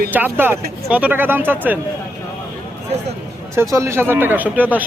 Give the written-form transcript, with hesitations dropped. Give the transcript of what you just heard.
চার দাঁত। কত টাকা দাম চাচ্ছেন? 46,000 টাকা। সুপ্রিয় দর্শক।